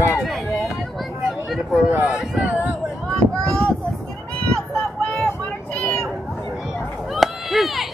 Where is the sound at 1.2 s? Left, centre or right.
Centre.